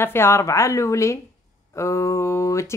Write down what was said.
فيها أربعة الأولين.